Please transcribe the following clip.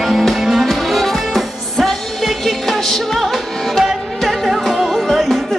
Sendeki kaşlar bende de olaydı.